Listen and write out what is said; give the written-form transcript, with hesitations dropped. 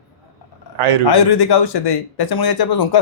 आयुर्वेदिक. आयुर्वेदिक औषध आहे, त्याच्यामुळे याच्यापासून.